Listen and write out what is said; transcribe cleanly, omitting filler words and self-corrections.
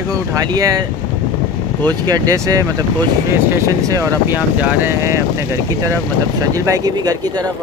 को उठा लिया है कोच के अड्डे से, मतलब कोच स्टेशन से, और अभी हम जा रहे हैं अपने घर की तरफ, मतलब शर्जील भाई की भी घर की तरफ।